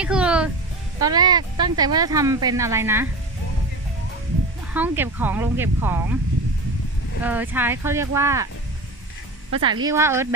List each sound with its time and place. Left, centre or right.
0.0 s music: centre
0.9 s speech: centre
4.7 s speech: centre
7.2 s speech: centre
9.6 s speech: centre